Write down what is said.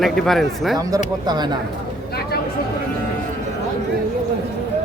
অনেক ডিফারেন্স না? দাম দর করতে হয় না।